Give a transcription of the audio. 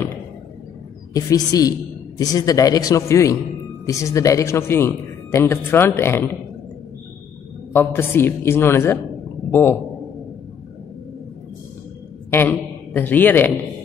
If we see, this is the direction of viewing, this is the direction of viewing, then the front end of the ship is known as a bow and the rear end.